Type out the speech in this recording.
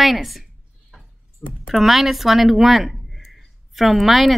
Minus. From -1 and 1. From minus.